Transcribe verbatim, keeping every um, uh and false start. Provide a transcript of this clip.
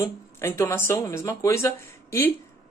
A entonação é a mesma coisa e